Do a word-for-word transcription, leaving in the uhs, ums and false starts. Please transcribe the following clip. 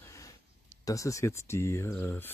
Das ist jetzt die äh,